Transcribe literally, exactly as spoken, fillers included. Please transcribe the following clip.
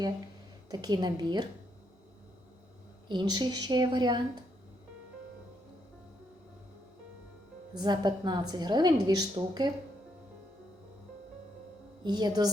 Такий набір. Інший ще є варіант. За п'ятнадцять гривень дві штуки. Є.